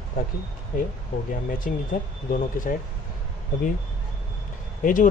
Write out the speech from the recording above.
ताकि ये हो गया मैचिंग इधर दोनों के साइड। अभी ये जो।